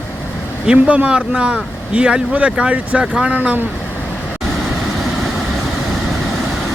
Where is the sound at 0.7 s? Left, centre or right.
Centre.